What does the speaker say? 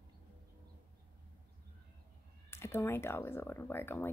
I thought my dog was about to bark. I'm like,